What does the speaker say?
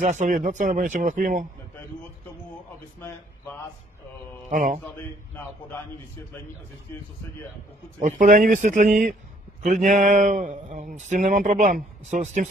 Zásahové jednotce nebo něčemu takovému? Ne, to je důvod k tomu, aby jsme vás vzali na podání vysvětlení a zjistili, co se děje. A pokud se Od podání vysvětlení klidně s tím nemám problém. S tím.